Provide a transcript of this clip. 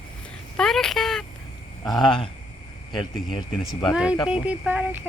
Buttercup! Ah, healthy healthy na si Buttercup. My baby Buttercup.